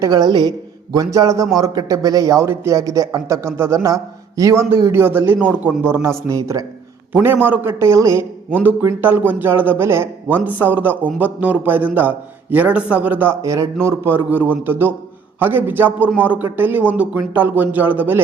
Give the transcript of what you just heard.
ಗಳಲ್ಲಿ ಗೊಂಜಾಳದ ಮಾರುಕಟ್ಟೆ ಬೆಲೆ ಯಾವ ರೀತಿಯಾಗಿದೆ ಅಂತಕ್ಕಂಥದ್ದನ್ನು ಈ ಒಂದು ವಿಡಿಯೋದಲ್ಲಿ ನೋಡ್ಕೊಂಡು ಬರೋಣ ಸ್ನೇಹಿತರೆ. ಪುಣೆ ಮಾರುಕಟ್ಟೆಯಲ್ಲಿ ಒಂದು ಕ್ವಿಂಟಾಲ್ ಗೊಂಜಾಳದ ಬೆಲೆ 1900 ರೂಪಾಯಿದಿಂದ 2200 ರೂಪಾಯಿವರೆಗೂ ಇರುವಂಥದ್ದು. ಹಾಗೆ ಬಿಜಾಪುರ ಮಾರುಕಟ್ಟೆಯಲ್ಲಿ ಒಂದು ಕ್ವಿಂಟಾಲ್ ಗೊಂಜಾಳದ ಬೆಲೆ.